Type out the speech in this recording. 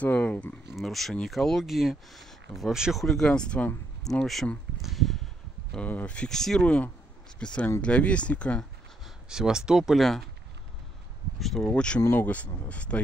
Нарушение экологии, вообще хулиганство. Ну, в общем, фиксирую специально для Вестника Севастополя, что очень много стоит.